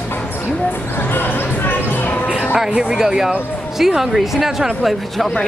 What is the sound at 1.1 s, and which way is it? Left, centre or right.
Music, left.